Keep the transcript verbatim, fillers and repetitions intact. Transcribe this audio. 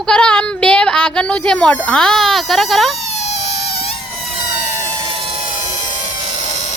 કરો આમ બે આગળનું જે મોઢ, હા, કરો કરો.